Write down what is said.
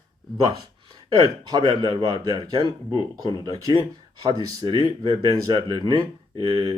Var. Evet, haberler var derken bu konudaki hadisleri ve benzerlerini